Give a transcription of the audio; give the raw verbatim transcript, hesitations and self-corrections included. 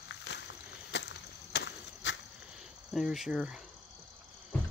There's your